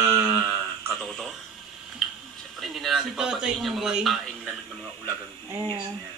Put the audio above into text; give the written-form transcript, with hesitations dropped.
Katoto. Siyempre, hindi na natin Si Totoy papatiin yung mga Unggoy. taing lamig ng mga ulagang Ayan. na yan.